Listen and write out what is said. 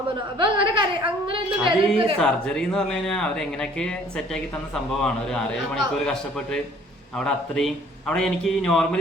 അപ്പൊ അങ്ങനെ അങ്ങനെ അത് ഈ സർജറി എന്ന് പറഞ്ഞു കഴിഞ്ഞാൽ അവരെങ്ങനെയൊക്കെ സെറ്റാക്കി തന്ന സംഭവമാണ്. ഒരു 6-7 മണിക്കൂർ കഷ്ടപ്പെട്ട് അവിടെ അത്രയും അവിടെ എനിക്ക് നോർമലി.